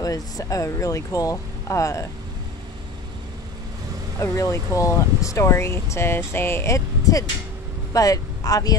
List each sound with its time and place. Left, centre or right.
0.0 s speech: left
4.2 s speech: left
7.9 s speech: left